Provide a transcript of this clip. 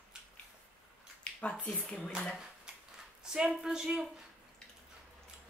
Pazzesche quelle. Semplici.